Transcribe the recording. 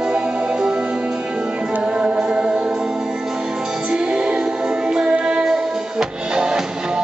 Till my